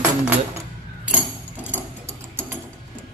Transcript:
Phân dưới.